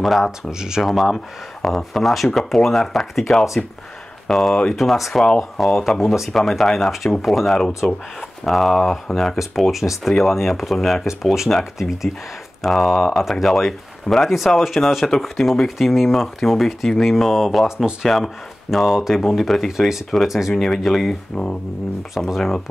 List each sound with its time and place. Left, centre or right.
0.0 s speech: centre
0.4 s speech: centre
0.8 s speech: centre
4.3 s speech: centre
7.8 s speech: centre
8.5 s speech: centre
9.4 s speech: centre
22.2 s speech: centre